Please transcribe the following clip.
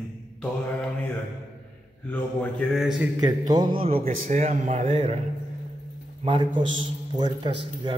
Toda la unidad, lo cual quiere decir que todo lo que sea madera, marcos, puertas,